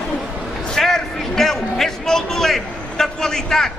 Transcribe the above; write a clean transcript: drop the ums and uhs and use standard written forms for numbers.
Cert, fill meu, és molt dolent, de qualitat.